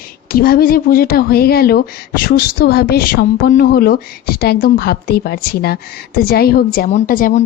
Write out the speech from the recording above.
কিভাবে যে পুজোটা হয়ে গেল, সুস্থভাবে সম্পন্ন হলো, সেটা একদম ভাবতেই পারছি না। তো যাই হোক, যেমনটা যেমন।